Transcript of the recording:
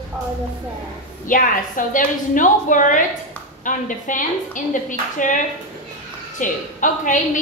On the fence. Yeah, so there is no bird on the fence in the picture 2. Okay.